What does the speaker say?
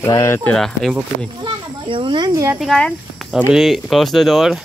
Wala na tira. Ayun po pili. Yung na, hindi natin kaya. Bili, close the door.